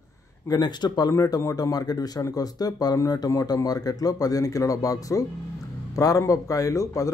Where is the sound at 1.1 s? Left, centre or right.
Left.